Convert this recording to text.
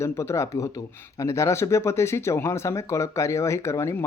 આવેદનપત્ર આપ્યું હતું અને ધારાસભ્ય ફતેહસિંહ ચૌહાણ સામે કડક કાર્યવાહી કરવાની.